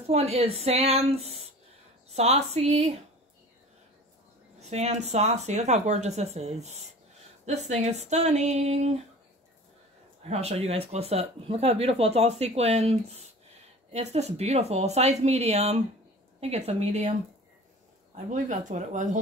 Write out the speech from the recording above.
This one is Sans Saucy. Sans Saucy. Look how gorgeous this is. This thing is stunning. I'll show you guys close up. Look how beautiful. It's all sequins. It's just beautiful. Size medium. I think it's a medium. I believe that's what it was.